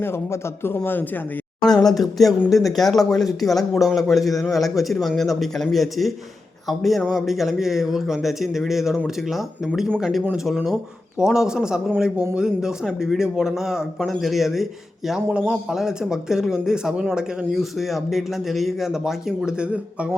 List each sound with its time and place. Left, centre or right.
0.0 s a man's voice: left
0.9 s speech: left
1.6 s a man's voice: centre
7.0 s a man's voice: centre
7.3 s a man's voice: centre
15.3 s a man's voice: right
15.7 s a man's voice: centre
19.5 s a man's voice: right